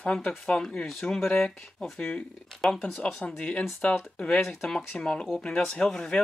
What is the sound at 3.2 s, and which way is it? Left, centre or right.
Speech, left.